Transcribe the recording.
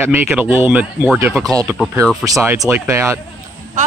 Make it a little bit more difficult to prepare for sides like that?